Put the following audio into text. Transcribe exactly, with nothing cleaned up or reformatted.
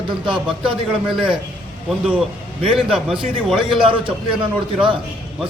ಭಕ್ತಾದಿಗಳ ಮೇಲೆ ಒಂದು ಮೇಲಿಂದ ಮಸೀದಿ ಒಳಗೆಲ್ಲಾರು ಚಪ್ಪಲಿಯನ್ನು ನೋಡ್ತೀರಾ?